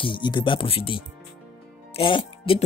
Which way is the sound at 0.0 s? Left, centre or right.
Centre.